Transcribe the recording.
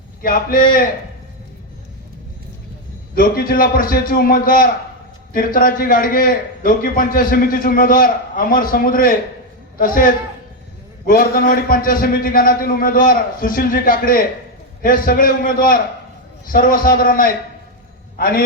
की आपले ढोकी जिल्हा परिषदेचे उमेदवार तीर्थराजी गाडगे, ढोकी पंचायत समितीचे उमेदवार अमर समुद्रे, तसेच गोवर्धनवाडी पंचायत समिती गणातील उमेदवार सुशीलजी काकडे, हे सगळे उमेदवार सर्वसाधारण आहेत. आणि